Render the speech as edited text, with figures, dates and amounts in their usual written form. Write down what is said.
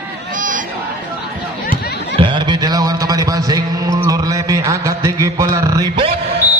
Derby dilakukan kembali passing Nurlemi angkat tinggi bola ribut.